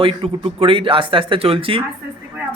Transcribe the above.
ওই টুকটুক করেই আস্তে আস্তে চলছি। আস্তে আস্তে করে।